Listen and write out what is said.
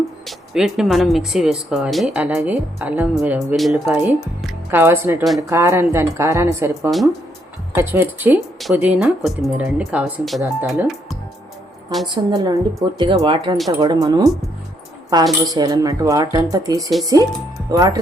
వీటిని మనం మిక్సీ వేసుకోవాలి. అలాగే అల్లం వెల్లుల్లిపాయి, కావాల్సినటువంటి కారాన్ని, దాని కారాన్ని సరిపోను పచ్చిమిర్చి, పుదీనా, కొత్తిమీర అండి కావాల్సిన పదార్థాలు. అలసందల నుండి పూర్తిగా వాటర్ అంతా కూడా మనం పారబోసేయాలన్నమాట. వాటర్ అంతా తీసేసి వాటర్.